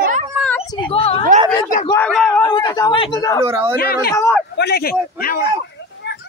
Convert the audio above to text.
ए, गयो, गयो, उता जाऊ, उता जाऊ।